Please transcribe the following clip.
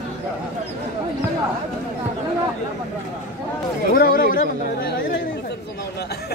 ஒரே.